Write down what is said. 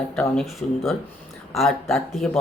অনেক সুন্দর। আর তার থেকে।